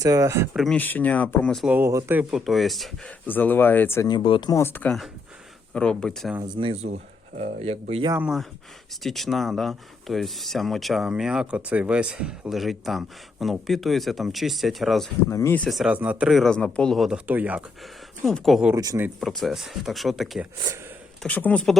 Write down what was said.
Це приміщення промислового типу, тобто заливається ніби отмостка, робиться знизу якби яма стічна, да? Тобто вся моча, аміак, оцей весь лежить там. Воно впитується, там чистять раз на місяць, раз на три, раз на полгода, хто як. Ну, в кого ручний процес. Так що таке. Так що кому сподобається.